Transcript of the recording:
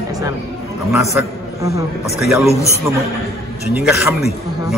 Am naa sag. Parce que Yàlla rus na ma ci ñi nga xam ni.